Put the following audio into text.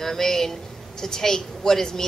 I mean, to take what is